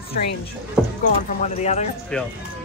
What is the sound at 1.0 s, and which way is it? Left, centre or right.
Speech, left.